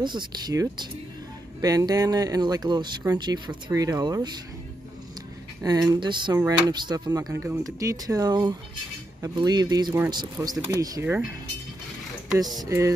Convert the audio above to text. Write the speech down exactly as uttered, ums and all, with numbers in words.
This is cute. Bandana and like a little scrunchie for three dollars. And just some random stuff. I'm not gonna go into detail. I believe these weren't supposed to be here. This is